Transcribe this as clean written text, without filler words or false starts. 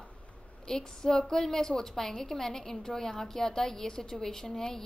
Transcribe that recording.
एक सर्कल में सोच पाएंगे कि मैंने इंट्रो यहाँ किया था, ये सिचुएशन है।